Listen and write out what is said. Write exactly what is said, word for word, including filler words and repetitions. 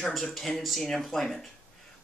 Terms of tenancy and employment.